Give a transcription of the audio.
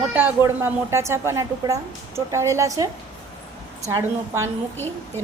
મોટા ગોળમાં મોટા છાપાના ટુકડા ચોંટાડેલા છે. ઝાડનું પાન મૂકી.